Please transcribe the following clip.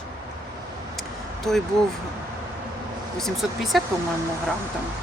Той був 850, по-моєму, грам там.